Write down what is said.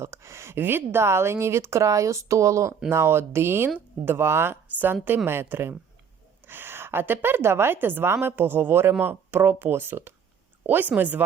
Віддалені від краю столу на 1-2 см. А тепер давайте з вами поговоримо про посуд. Ось ми з